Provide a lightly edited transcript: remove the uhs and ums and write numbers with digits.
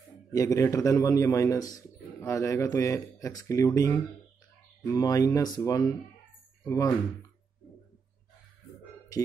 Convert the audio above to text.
ये greater than 1, ये minus आ जाएगा, तो ये एक्सक्लूडिंग -1 1। ठीक।